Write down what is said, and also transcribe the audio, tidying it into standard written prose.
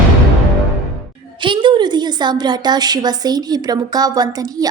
ಹಿಂದೂ ಹೃದಯ ಸಾಮ್ರಾಟ, ಶಿವಸೇನೆ ಪ್ರಮುಖ ವಂದನೀಯ.